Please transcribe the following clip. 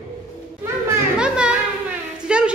Mama. Mama.